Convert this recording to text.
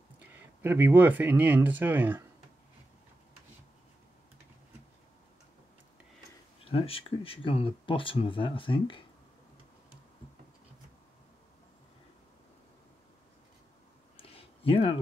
But it'll be worth it in the end, I tell you. So that should go on the bottom of that, I think. Yeah, that